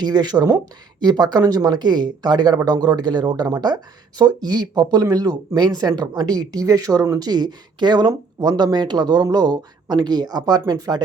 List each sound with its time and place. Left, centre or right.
0.0 s speech: right
4.4 s speech: right
5.5 s speech: right
7.2 s speech: right
8.4 s speech: right